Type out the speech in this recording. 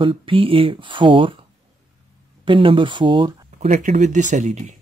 PA4, pin number 4, connected with this LED.